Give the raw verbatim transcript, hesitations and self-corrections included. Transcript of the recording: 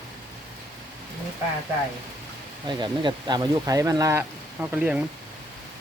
มีปลาใจ ไปกันมันก็ตามอายุไขมันละเขาก็เลี้ยงมัน